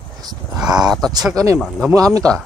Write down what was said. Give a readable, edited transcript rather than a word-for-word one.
아, 딱 철간이 막 너무합니다.